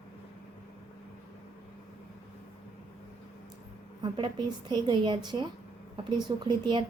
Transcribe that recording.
આપણા પીસ થઈ ગયા છે. આપણી સુખડી તૈયાર.